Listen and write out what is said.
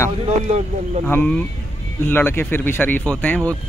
हम लड़के फिर भी शरीफ होते हैं, वो।